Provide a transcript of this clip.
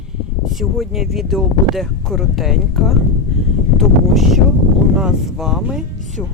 Сьогодні відео буде коротеньке, тому що у нас з вами сьогодні.